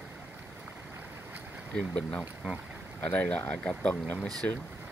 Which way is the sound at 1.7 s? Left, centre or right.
Centre.